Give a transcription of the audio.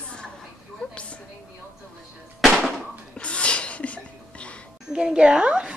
Oops. You going to get off?